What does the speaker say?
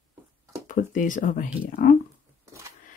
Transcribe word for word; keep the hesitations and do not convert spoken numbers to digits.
Put these over here.